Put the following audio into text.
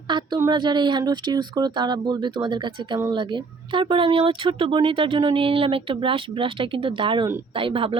আর তোমরা যারা এই হ্যান্ড ওয়াশটি ইউজ করো তারা বলবে তোমাদের কাছে কেমন লাগে। তারপর আমি আমার ছোট্ট বর্ণিতার জন্য নিয়ে নিলাম একটা ব্রাশ। ব্রাশটা কিন্তু দারুণ, তাই ভাবলাম।